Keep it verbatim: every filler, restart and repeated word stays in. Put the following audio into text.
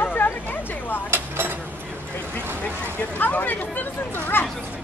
Traffic and jaywalk. Hey, Pete, make sure you get this. I'm gonna make a citizen's arrest.